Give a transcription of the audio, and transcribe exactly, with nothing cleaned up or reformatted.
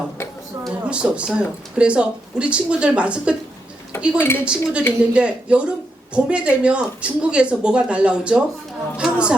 먹을 수 없어요. 그래서 우리 친구들 마스크 끼고 있는 친구들 있는데 여름 봄에 되면 중국에서 뭐가 날라오죠? 황사.